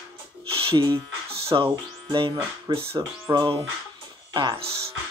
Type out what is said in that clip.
She so lame Marissa Fro ass.